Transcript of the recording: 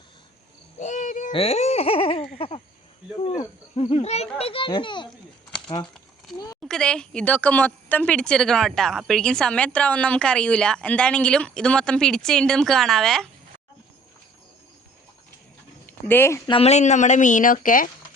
നമുക്കിതേ ഇതൊക്കെ മൊത്തം പിടിച്ചെടുക്കണം കേട്ടോ. അപ്പോഴേക്കും സമയം എത്ര ആവും നമുക്കറിയൂല. എന്താണെങ്കിലും ഇത് മൊത്തം പിടിച്ച് കഴിഞ്ഞിട്ട് നമുക്ക് കാണാവേ. ദേ നമ്മളിനി നമ്മുടെ മീനൊക്കെ.